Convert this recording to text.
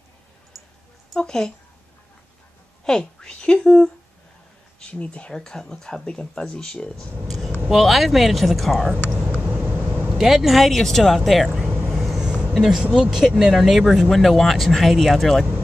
Okay. Hey, yoo-hoo. She needs a haircut. Look how big and fuzzy she is. Well, I've made it to the car. Dad and Heidi are still out there. And there's a little kitten in our neighbor's window watching Heidi out there like,